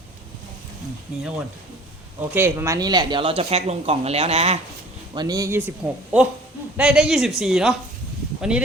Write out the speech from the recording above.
นี่ทุกคน โอเค ประมาณนี้แหละ เดี๋ยวเราจะแพ็คลงกล่องกันแล้วนะ วันนี้ 26 โอ้ ได้ 24 เนาะ วันนี้